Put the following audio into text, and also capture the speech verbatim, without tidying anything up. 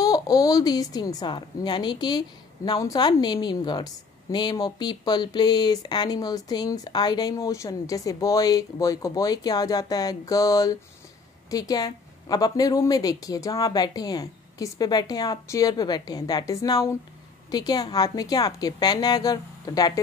All these things are, यानी कि nouns are naming words, name of people, place, animals, things, idea, emotion. जैसे boy, boy को boy कहा जाता है, गर्ल, ठीक है। अब अपने रूम में देखिए जहाँ आप बैठे हैं, किस पे बैठे हैं आप, चेयर पे बैठे हैं, that is noun, ठीक है। हाथ में क्या आपके पेन है अगर, तो दैट।